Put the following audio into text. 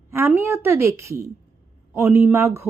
আমিও তো দেখি। অনিমা।